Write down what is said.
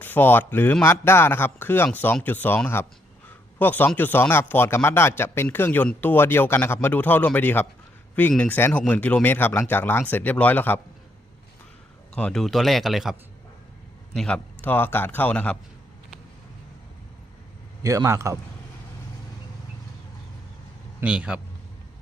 Ford หรือ Mazda นะครับ เครื่อง 2.2 นะครับ พวก 2.2 นะครับ Ford กับ Mazda จะเป็นเครื่องยนต์ตัวเดียวกันนะครับ มาดูท่อร่วมไปดีครับ วิ่ง 160,000 กิโลเมตรครับ หลังจากล้างเสร็จเรียบร้อยแล้วครับ ก็ดูตัวแรกกันเลยครับ นี่ครับ ท่ออากาศเข้านะครับ เยอะมากครับ นี่ครับ